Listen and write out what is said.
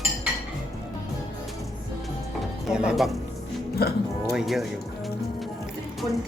มีอะไรบ้าง โอ้ยเยอะอยู่ คน